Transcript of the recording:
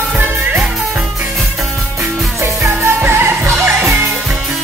She's got the best.